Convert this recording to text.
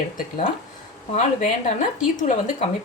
எடுத்துக்கலாம். பால் வேண்டாம்னா டீ தூளை வந்து கம்மி.